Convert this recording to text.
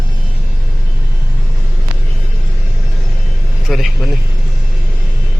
ಸರಿ, ಬನ್ನಿ.